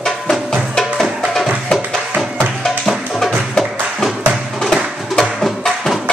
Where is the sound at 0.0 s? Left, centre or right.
Centre.